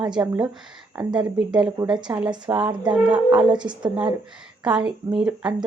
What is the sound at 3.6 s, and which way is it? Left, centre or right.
Speech, centre.